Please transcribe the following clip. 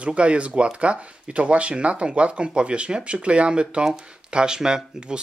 Druga jest gładka i to właśnie na tą gładką powierzchnię przyklejamy tą taśmę.